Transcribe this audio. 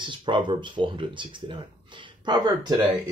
This is Proverbs 469. Proverb today.